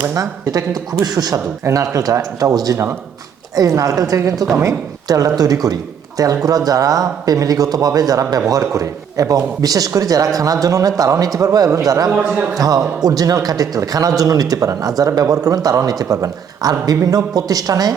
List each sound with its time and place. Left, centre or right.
0.1 s speech: right
1.6 s speech: right